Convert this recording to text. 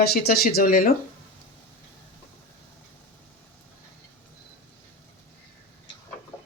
अशीच शिजवलेलं.